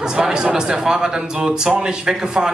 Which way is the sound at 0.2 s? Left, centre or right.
Centre.